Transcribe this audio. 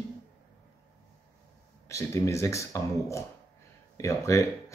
C'était mes ex-amours. Et après,